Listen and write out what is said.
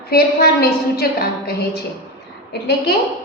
ફેરફારને સૂચકાંક કહે છે. એટલે કે